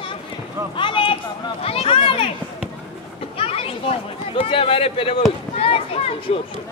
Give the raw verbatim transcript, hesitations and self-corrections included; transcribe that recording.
Alex! Alex! Alex! Du-te mai repede, bă! Ușor, ușor.